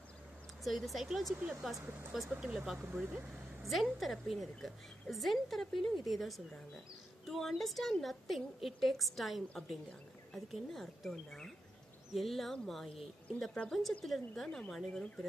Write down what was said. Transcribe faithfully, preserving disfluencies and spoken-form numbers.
So இது psychological பர்ஸ்பெக்டிவ்ல பார்க்கும்பொழுது gen தெரப்பின்னு இருக்குது. ஜென் தெரப்பிலும் இதே தான் சொல்கிறாங்க. To understand nothing it takes time அப்படிங்கிறாங்க. அதுக்கு என்ன அர்த்தம்னா, எல்லாம் மாயை, இந்த பிரபஞ்சத்திலிருந்து தான் நாம் அனைவரும் பிற.